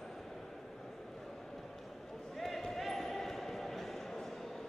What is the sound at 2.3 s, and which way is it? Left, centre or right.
Basketball bounce, centre.